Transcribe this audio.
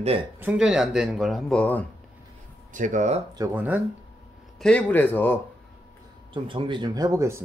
근데 충전이 안 되는 걸 한번 제가 저거는 테이블에서 좀 정비 좀 해보겠습니다.